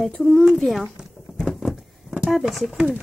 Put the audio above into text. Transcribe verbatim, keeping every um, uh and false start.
Tout le monde vient. Ah bah c'est cool.